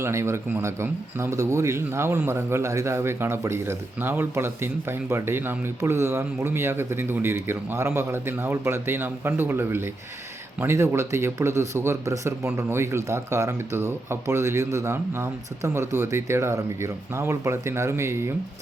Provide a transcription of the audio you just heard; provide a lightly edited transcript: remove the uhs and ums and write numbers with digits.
அனைவருக்கும் வணக்கம். நமது ஊரில் நாவல் மரங்கள் அரிதாகவே காணப்படுகிறது. நாவல் பழத்தின் பயன்பாட்டை நாம் இப்பொழுதுதான் முழுமையாக தெரிந்து கொண்டிருக்கிறோம். ஆரம்ப காலத்தில் நாவல் பழத்தை நாம் கண்டுகொள்ளவில்லை. மனித குலத்தை எப்பொழுது சுகர், பிரஷர் போன்ற நோய்கள் தாக்க ஆரம்பித்ததோ அப்பொழுதிலிருந்து தான் நாம் சித்த மருத்துவத்தை தேட ஆரம்பிக்கிறோம். நாவல் பழத்தின் அருமையையும்.